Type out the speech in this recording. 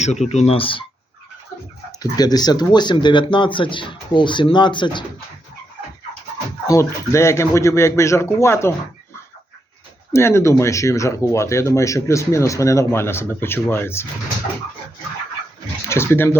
Що тут у нас? Тут 58, 19, пол 17. От, деяким вроді би якби й жаркувато. Ну, я не думаю, що їм жаркувато. Я думаю, що плюс-мінус вони нормально себе почуваються. Зараз підемо.